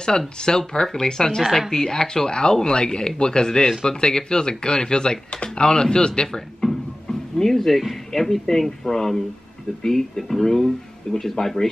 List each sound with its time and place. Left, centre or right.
0.4 s speech: centre
1.4 s a woman's voice: centre
1.7 s speech: centre